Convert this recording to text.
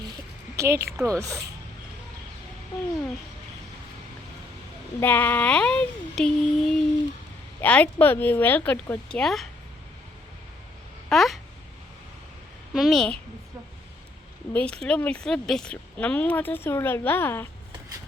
Gate close. Daddy, ಯಾಕೆ Bobby well ಕಟ್ಕೋತೀಯಾ? ಆ mummy, ಬಿಸಿಲು ಬಿಸಿಲು ಬಿಸಿಲು, ನಮ್ಗೆ ಮಾತ್ರ ಸುಳ್ಳಲ್ವಾ?